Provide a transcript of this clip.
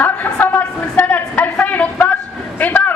نهار 5 مارس من سنة 2012 إدارة.